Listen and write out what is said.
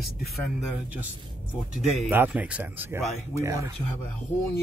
Defender just for today. That makes sense. Yeah. Right. We wanted to have a whole new.